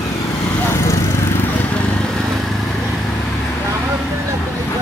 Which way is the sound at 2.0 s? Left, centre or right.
Centre.